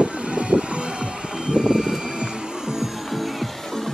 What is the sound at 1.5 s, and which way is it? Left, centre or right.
Music, centre.